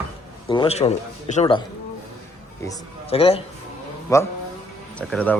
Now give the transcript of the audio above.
നിങ്ങളിഷ്ടമാണ്, ഇഷ്ടപ്പെട്ടാ? ചക്കരെ വാ, ചക്കര.